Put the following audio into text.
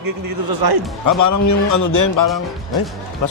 Dito sa side. Ah, parang yung ano din, parang, eh,